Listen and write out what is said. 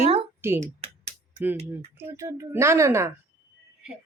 Tin. হুম হুম না না না।